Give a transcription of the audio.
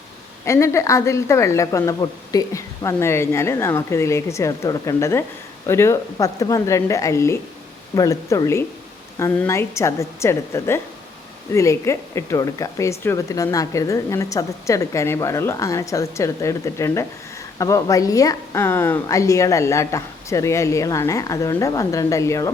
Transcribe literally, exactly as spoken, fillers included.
എന്നിട്ട് അതിലത്തെ വെള്ളമൊക്കെ ഒന്ന് പൊട്ടി വന്നു കഴിഞ്ഞാൽ നമുക്കിതിലേക്ക് ചേർത്ത് കൊടുക്കേണ്ടത് ഒരു പത്ത് പന്ത്രണ്ട് അല്ലി വെളുത്തുള്ളി നന്നായി ചതച്ചെടുത്തത് ഇതിലേക്ക് ഇട്ട് കൊടുക്കുക. പേസ്റ്റ് രൂപത്തിലൊന്നും ആക്കരുത്, ഇങ്ങനെ ചതച്ചെടുക്കാനേ പാടുള്ളൂ. അങ്ങനെ ചതച്ചെടുത്ത് എടുത്തിട്ടുണ്ട്. അപ്പോൾ വലിയ അല്ലികളല്ല കേട്ടോ, ചെറിയ അല്ലികളാണ്. അതുകൊണ്ട് പന്ത്രണ്ട് അല്ലിയോളം.